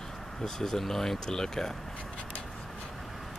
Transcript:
This is annoying to look at.